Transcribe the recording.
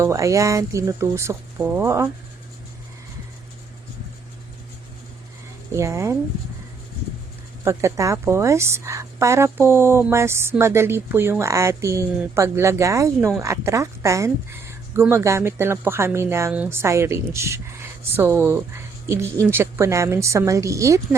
Ayan, tinutusok po. Ayan. Pagkatapos, para po mas madali po yung ating paglagay ng attractant, gumagamit na lang po kami ng syringe. So, i-inject po namin sa maliit na